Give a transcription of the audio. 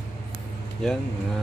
Yan, mga